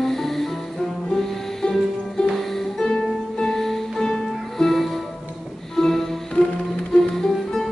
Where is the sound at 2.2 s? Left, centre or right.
Centre.